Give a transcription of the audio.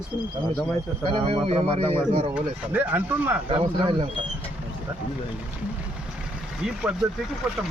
అర్థమైతే సార్, కానీ మేము ఎవరి ద్వారా పోలేదు సార్. లే, అంటున్నా. అవసరం వెళ్ళాం సార్. ఈ పద్ధతికి కొంత.